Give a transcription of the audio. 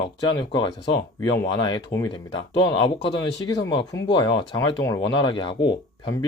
억제하는 효과가 있어서 위염 완화에 도움이 됩니다. 또한 아보카도는 식이섬유가 풍부하여 장활동을 원활하게 하고 변비